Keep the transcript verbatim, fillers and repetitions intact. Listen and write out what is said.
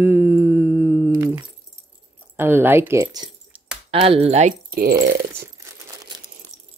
I like it. I like it.